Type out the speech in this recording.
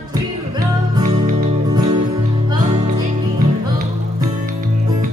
Country road, oh, take me home.